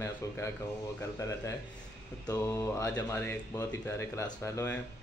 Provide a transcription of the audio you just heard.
मैं उसको क्या कहूँ, वो करता रहता है। तो आज हमारे एक बहुत ही प्यारे क्लास फेलो हैं।